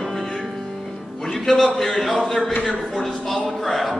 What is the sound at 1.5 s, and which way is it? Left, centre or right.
A man's voice, centre.